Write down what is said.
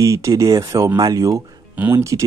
Te dèyè fè w mal yo, moun ki te.